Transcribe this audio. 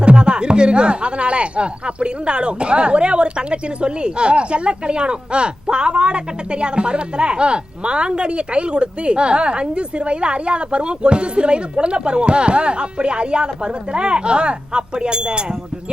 இருக்காதா? இருக்கு இருக்கு. அதனால அப்படி இருந்தாலும் ஒரே ஒரு தங்கச்சின்னு சொல்லி செல்ல கல்யாணம், பாவாடை கட்ட தெரியாத பருவத்துல மாங்கனிய கையில் கொடுத்து 5 சிறு வயது அறியாத பருவம், கொஞ்சம் சிறு வயது குழந்தை பருவம், அப்படி அறியாத பருவத்துல அப்படி அந்த.